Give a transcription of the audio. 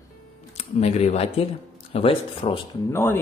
Нагреватель West Frost. Но